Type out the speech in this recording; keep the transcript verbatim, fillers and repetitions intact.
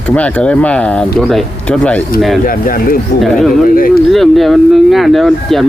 ก็แม่ก็เลยมา จดได้ จดไว้ แน่น ย่านย่านลืมปู แต่เรื่องมันเริ่มเนี่ยมันงานเนี่ยมันเจียน